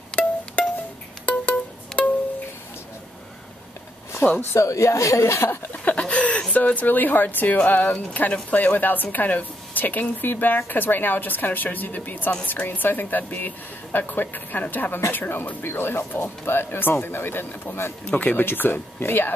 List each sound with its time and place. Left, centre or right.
0.1 s music: left
4.2 s speech: left
4.6 s a woman's voice: left
5.9 s a sound: left
6.5 s a woman's voice: left
18.1 s speech: left
18.4 s speech: left